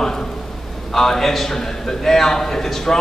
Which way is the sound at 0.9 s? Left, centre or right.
Centre.